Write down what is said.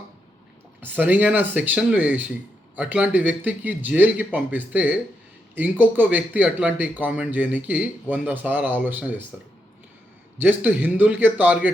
సరిగైన సెక్షన్లు వేసి అట్లాంటి వ్యక్తికి జైలుకి పంపిస్తే ఇంకొక వ్యక్తి అట్లాంటి కామెంట్ చేయడానికి 100 సార్లు ఆలోచన చేస్తారు. Just హిందువులకే target.